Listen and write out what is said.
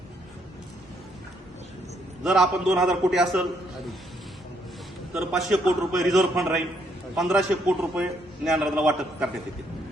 जर आपण 2000 कोटी असेल तर 500 कोटी रुपये रिझर्व्ह फंड राहील, 1500 कोटी रुपये ज्ञानराजला वाटप करण्यात येतील.